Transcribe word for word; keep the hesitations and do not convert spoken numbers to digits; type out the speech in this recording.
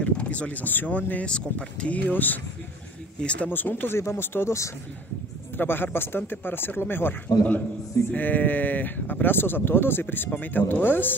Visualizaciones, compartidos. Y estamos juntos y vamos todos a trabajar bastante para hacerlo mejor. Eh, abrazos a todos y principalmente a todas.